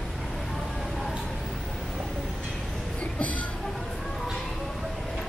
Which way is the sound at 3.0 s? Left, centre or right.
Left.